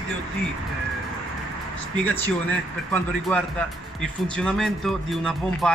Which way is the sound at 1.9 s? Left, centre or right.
Centre.